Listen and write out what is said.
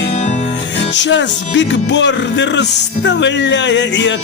Час бікборди розставляє і.